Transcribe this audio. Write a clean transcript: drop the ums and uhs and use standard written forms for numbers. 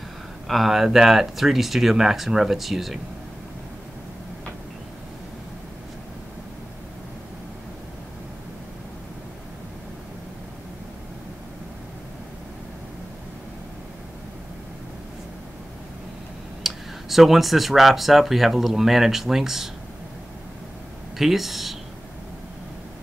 That 3D Studio Max and Revit's using. So once this wraps up, we have a little manage links piece.